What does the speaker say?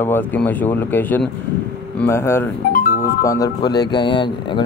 की मशहूर लोकेशन मेहर juice corner पर लेके आए हैं। अगर।